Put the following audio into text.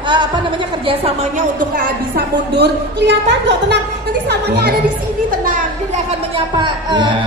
Apa namanya kerjasamanya untuk bisa mundur. Kelihatan kok, tenang. Nanti Salmanya ada di sini, tenang. Jadi akan menyapa.